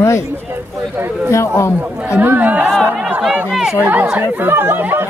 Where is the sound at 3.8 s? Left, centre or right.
Right.